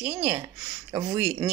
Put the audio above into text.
Вы не